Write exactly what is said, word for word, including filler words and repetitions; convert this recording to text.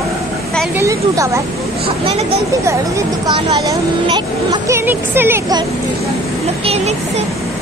पैंडल टूटा हुआ है। मैंने गलती कर दी दुकान वाले मैकेनिक से लेकर मैकेनिक से।